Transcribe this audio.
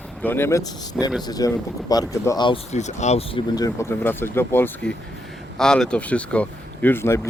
do Niemiec. Z Niemiec jedziemy po koparkę do Austrii, z Austrii będziemy potem wracać do Polski, ale to wszystko już w najbliższym.